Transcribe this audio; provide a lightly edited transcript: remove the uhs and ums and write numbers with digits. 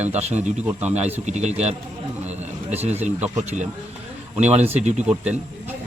আমি তার সঙ্গে ডিউটি করতাম। আমি ICU critical care residential doctor ছিলাম, উনি এমার্জেন্সি ডিউটি করতেন।